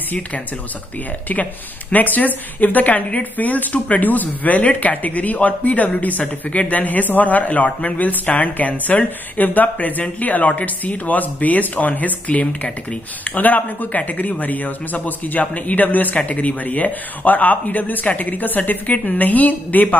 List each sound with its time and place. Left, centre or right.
1.3 s speech: left